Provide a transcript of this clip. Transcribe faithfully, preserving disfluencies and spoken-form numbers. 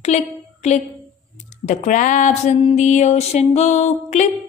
click, click. The crabs in the ocean go click,